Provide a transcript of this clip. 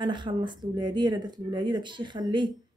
أنا خلصت لولادي، أنا درت لولادي، داكشي خليه.